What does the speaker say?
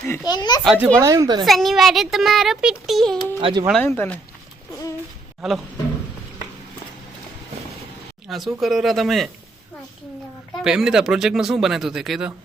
આજે ભણાયું ને તને? શનિવારે તો મારો પીટી. આજે ભણાયું ને તને? હાલો, આ શું કરો રા તમે? એમની તો પ્રોજેક્ટમાં શું બનાવ્યું તે કહી દો.